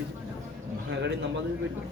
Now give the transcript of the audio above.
ভাঙা গাড়ির নাম্বার।